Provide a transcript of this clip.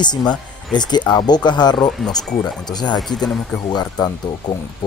Es que a bocajarro nos cura. Entonces aquí tenemos que jugar tanto con